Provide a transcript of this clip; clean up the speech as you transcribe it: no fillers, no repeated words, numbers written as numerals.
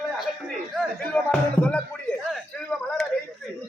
அகற்றி வில்வ மலர் என்று சொல்லக்கூடிய வில்வ மலரை வைத்து.